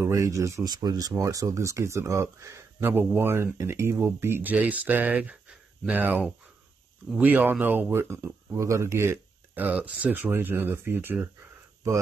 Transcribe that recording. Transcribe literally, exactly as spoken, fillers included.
Rangers was pretty smart, so this gets it up. Number one, an evil Beat J Stag. Now, we all know we're, we're gonna get uh, Six Ranger in the future, but